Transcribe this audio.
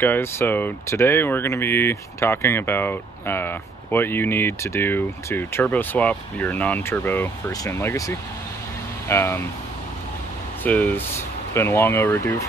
Guys, so today we're going to be talking about what you need to do to TurboSwap your non-turbo first gen Legacy. This has been long overdue.